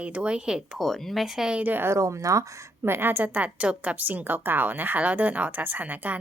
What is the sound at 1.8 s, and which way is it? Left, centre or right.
Speech, right.